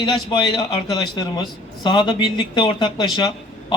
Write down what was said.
İlaç bayi arkadaşlarımız sahada birlikte ortaklaşa.